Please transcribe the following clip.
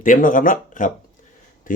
เต็มเนาะครับเนาะครับ